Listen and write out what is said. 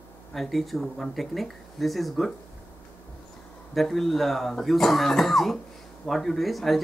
I'll teach you one technique. This is good. That will give some energy. What you do is, I'll